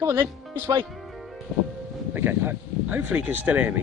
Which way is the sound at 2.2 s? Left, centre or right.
Right.